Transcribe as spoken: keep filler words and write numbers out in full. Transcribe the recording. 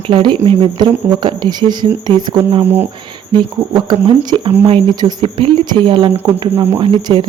మాట్లాడి మేమిద్దరం ఒక డెసిషన్ తీసుకున్నాము. నీకు ఒక మంచి అమ్మాయిని చూసి పెళ్లి చేయాలనుకుంటున్నాము అని చెర్రీ.